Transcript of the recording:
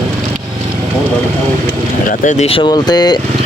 রাতের দৃশ্য বলতে।